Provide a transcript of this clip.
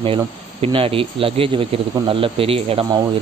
மேலும் பின்னாடி லக்கேஜ் வைக்கிறதுக்கும் நல்ல பெரிய இடமாவும்.